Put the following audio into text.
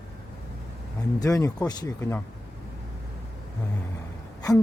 완전히 꽃이 그냥.